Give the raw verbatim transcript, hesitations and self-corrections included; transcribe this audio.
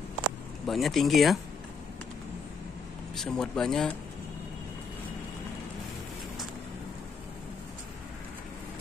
Baknya tinggi ya, bisa muat banyak.